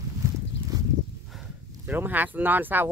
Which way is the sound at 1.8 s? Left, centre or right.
Centre.